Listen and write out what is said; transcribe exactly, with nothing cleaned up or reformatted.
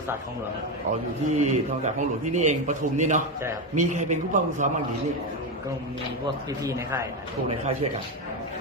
ศาสตร์ของหลวงครับ อ๋ออยู่ที่ทองจากของหลวงที่นี่เองปทุมนี่เนาะ ใช่ครับ มีใครเป็นผู้ป้องผู้ซ้อมบ้างดีนี่ ก็มีพวกพี่ๆในค่าย พวกในค่ายช่วยกัน